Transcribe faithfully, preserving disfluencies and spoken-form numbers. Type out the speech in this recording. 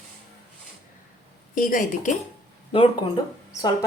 ಈಗ ಇದಕ್ಕೆ ನೋಡಿಕೊಂಡು ಸ್ವಲ್ಪ.